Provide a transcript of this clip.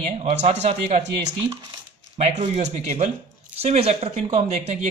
है। और साथ ही साथ एक आती है इसकी micro USB cable. SIM ejector pin को हम देखते हैं कि ये